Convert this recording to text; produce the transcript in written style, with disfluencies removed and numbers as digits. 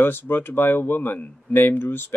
Was brought by a woman named Rusbe.